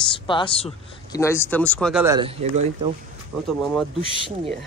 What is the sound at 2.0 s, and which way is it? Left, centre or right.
Speech, centre.